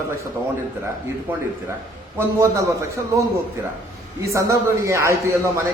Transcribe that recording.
ಲಕ್ಷ ತೊಗೊಂಡಿರ್ತೀರ, ಇಟ್ಕೊಂಡಿರ್ತೀರ, ಒಂದು 30-40 ಲಕ್ಷ ಲೋನ್ಗೆ ಹೋಗ್ತೀರಾ. ಈ ಸಂದರ್ಭದಲ್ಲಿ ಆಯ್ತು, ಎಲ್ಲೋ ಮನೆ.